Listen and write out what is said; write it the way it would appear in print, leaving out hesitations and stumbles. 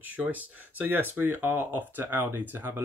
Choice. So yes, we are off to Aldi to have a